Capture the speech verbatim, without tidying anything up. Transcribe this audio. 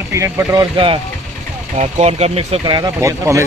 Peanut butter और इसका corn का मिक्स कराया था, बढ़िया था।